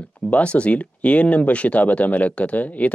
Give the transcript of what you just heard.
ባስ ሲል ይህንን በሽታ በተመለከተ።